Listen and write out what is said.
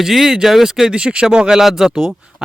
जी ज्यावेळेस कैदी शिक्षा भोगायला आज जातो.